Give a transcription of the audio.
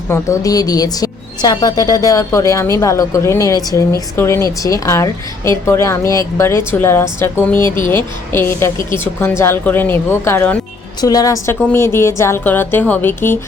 মতো দিয়ে দিয়েছি। চা পাতাটা দেওয়ার পরে আমি ভালো করে নেড়ে ছেড়ে মিক্স করে নিচ্ছি। আর এরপরে আমি একবারে চুলার আঁচটা কমিয়ে দিয়ে এটাকে কিছুক্ষণ জাল করে নেব, কারণ চুলার আঁচটা কমিয়ে দিয়ে জাল করাতে হবে কি।